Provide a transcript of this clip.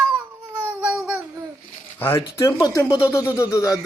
Hai, tempo, tempo, do, do, do.